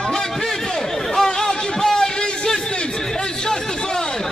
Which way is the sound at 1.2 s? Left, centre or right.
Centre.